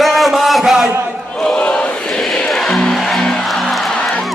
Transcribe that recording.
Перемагай!